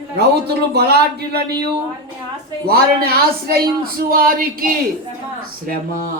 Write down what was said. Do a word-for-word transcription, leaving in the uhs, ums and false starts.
రౌతులు బలాఢ్యులనియు వారిని ఆశ్రయించు వారికి శ్రమ.